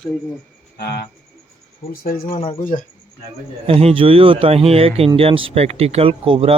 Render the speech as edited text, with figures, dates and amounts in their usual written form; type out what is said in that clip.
હા. ફૂલ સાઈઝમાં નાગુજા. અહીં જોયું તો અહીં એક Indian spectacle cobra.